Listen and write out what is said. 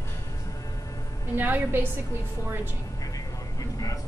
And now you're basically foraging.